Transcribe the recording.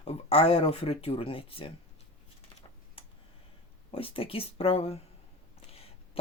В аерофритюрниці. Ось такі справи.